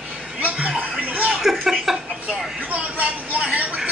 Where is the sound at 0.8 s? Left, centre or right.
Right.